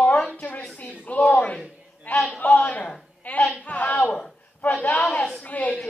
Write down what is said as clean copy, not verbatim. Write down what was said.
To receive glory and honor and power, for thou hast created.